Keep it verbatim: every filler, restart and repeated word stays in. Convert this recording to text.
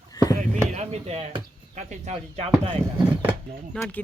เอ้ยมีนะมีแต่กะที่เช่าที่จำได้กะ นอนกิน.